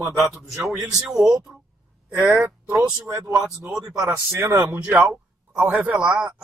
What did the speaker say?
Mandato do Jean Wyllys, e o outro trouxe o Edward Snowden para a cena mundial ao revelar